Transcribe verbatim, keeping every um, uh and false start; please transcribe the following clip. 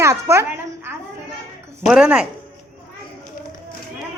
आज पण बरं नाही.